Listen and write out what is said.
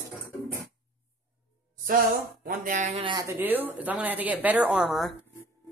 So, one thing I'm gonna have to do is I'm gonna have to get better armor.